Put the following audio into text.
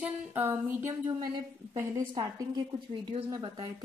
Medium जो मैंने पहले स्टार्टिंग के कुछ वीडियोस में बताए थे।